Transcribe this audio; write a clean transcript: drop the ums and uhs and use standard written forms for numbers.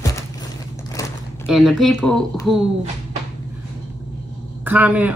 And the people who comment